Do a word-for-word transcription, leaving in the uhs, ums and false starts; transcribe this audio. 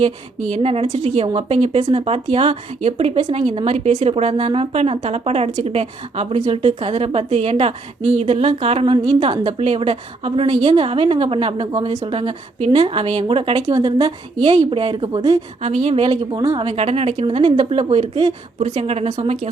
நீ என்ன நினச்சிட்டு இருக்கிய? உங்கள் அப்பா இங்கே பேசுன பாத்தியா, எப்படி பேசுனாங்க? இந்த மாதிரி பேசிடக்கூடாதுதானப்பா நான் தலைப்பாடை அடிச்சுக்கிட்டேன் அப்படின்னு சொல்லிட்டு கதிரை பார்த்து, ஏண்டா நீ இதெல்லாம் காரணம் நீ தான் அந்த பிள்ளைய விட அப்படின்னு. ஏங்க அவன் என்னங்க பண்ண அப்படின்னு கோமதி சொல்கிறாங்க. பின்ன அவன் என் கூட கடைக்கு வந்திருந்தா ஏன் இப்படி ஆயிருக்க போது? அவன் ஏன் வேலைக்கு போகணும்? அவன் கடன் அடைக்கணும் தானே இந்த பிள்ளை போயிருக்கு. புருஷன் கடனை சுமைக்க.